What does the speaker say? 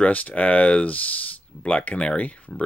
Dressed as Black Canary from Birds